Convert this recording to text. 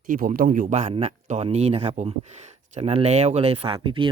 ที่ผมต้องอยู่บ้านณตอนนี้นะครับผม ฉะนั้นแล้วก็เลยฝากพี่ๆ